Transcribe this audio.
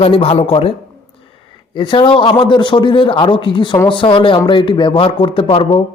ভালো করে। এছাড়াও আমাদের শরীরের আরও কী কী সমস্যা হলে আমরা এটি ব্যবহার করতে পারবো।